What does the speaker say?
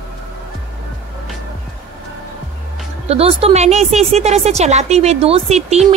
तो दोस्तों मैंने इसे इसी तरह से चलाते हुए 2 से 3